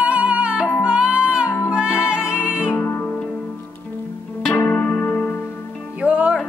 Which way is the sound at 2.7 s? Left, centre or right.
Left.